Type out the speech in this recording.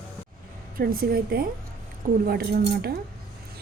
Friends, ఇవైతే cool water అనమాట.